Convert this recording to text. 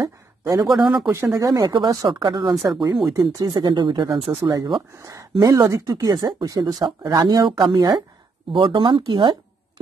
তো এনেকুৱা ধৰণৰ কুৱেশ্যন থাকিলে আমি একেবাৰে শ্বৰ্টকাটত আনচাৰ কৰিম, উইথিন 3 ছেকেণ্ডৰ ভিতৰত আনচাৰ ওলাই যাব। মেইন লজিকটো কি আছে কুৱেশ্যনটো চাওক। ৰাণী আৰু কামিয়াৰ বৰ্তমান কি হয়?